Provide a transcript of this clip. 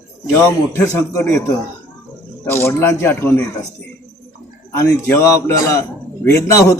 जेव्हा मोठे संकट येतं त्या वडिलांची आठवण येत असते आणि जेव्हा आपल्याला वेदना होत.